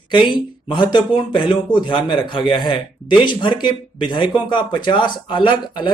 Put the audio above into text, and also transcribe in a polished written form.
कई महत्वपूर्ण पहलुओं को ध्यान में रखा गया है। देश भर के विधायकों का 50 अलग अलग।